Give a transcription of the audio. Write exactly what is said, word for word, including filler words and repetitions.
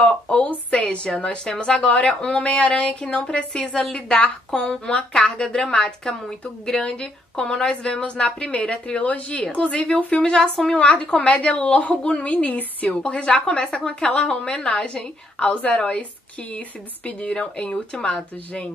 Ou seja, nós temos agora um Homem-Aranha que não precisa lidar com uma carga dramática muito grande, como nós vemos na primeira trilogia. Inclusive, o filme já assume um ar de comédia logo no início, porque já começa com aquela homenagem aos heróis que se despediram em Ultimato, gente.